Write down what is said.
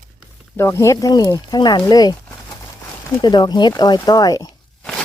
ดอกเฮ็ดทั้งนี้ทั้งนั้นเลย นี่ก็ดอกเฮ็ดอ้อยต้อย